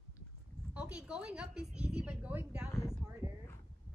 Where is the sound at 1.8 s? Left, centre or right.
Centre.